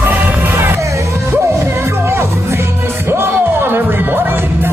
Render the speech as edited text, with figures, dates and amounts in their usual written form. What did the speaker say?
Oh, gosh! Come on, everybody!